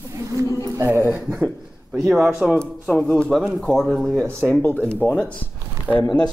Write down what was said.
But here are some of those women cordially assembled in bonnets. And this